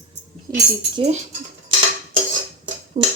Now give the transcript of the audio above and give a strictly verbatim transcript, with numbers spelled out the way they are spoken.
ಇದಕ್ಕೆ.